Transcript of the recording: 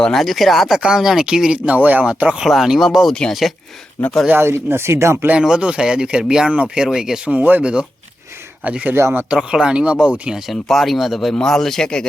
અને આજુ ખેર આ તો કામ જાણે કેવી રીતના હોય, આમાં ત્રખડા ને એમાં બહુ થયા છે, નકર જો આવી રીતના સીધા પ્લેન વધુ થાય. આજુ ખેર બિયારણનો ફેર હોય કે શું હોય બધો. આજુ ખેર જો આમાં ત્રખડા ને એમાં બહુ થયા છે અને પારીમાં તો ભાઈ માલ છે કે.